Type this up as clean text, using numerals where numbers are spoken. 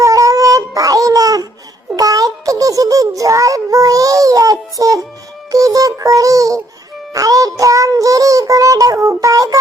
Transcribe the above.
গরমে পারি না, গায়ের থেকে শুধু জল বয়েই যাচ্ছে। কি যে করি? আরে টম জেরি, কোনো একটা উপায়।